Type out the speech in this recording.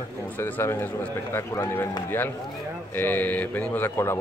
Como ustedes saben, es un espectáculo a nivel mundial. Venimos a colaborar.